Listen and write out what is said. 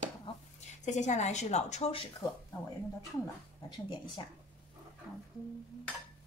好，再接下来是老抽10克，那我要用到秤了，把秤点一下。好。